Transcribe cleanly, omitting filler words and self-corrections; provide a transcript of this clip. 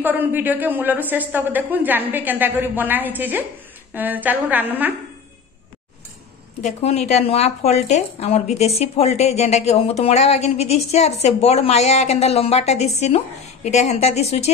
କରୁନ୍ ଭିଡିଓକେ ମୂଲରୁ ଶେଷ ତକ୍ ଦେଖୁନ୍, ଜାନବେ କେନ୍ତା କରି ବନା ହେଇଛେ ଯେ। ଚାଲୁନ୍ ରାନ୍ଧମା। ଦେଖୁନ୍, ଇଟା ନୂଆ ଫଲଟେ, ଆମର୍ ବିଦେଶୀ ଫଲଟେ, ଯେନ୍ଟା କି ଅମୃତମଡ଼ା ବାଗିନ୍ ବି ଦିଶୁଛେ, ଆର୍ ସେ ବଡ଼ ମାୟା କେନ୍ତା ଲମ୍ବାଟା ଦିଶସିନୁ, ଇଟା ହେନ୍ତା ଦିଶୁଛେ।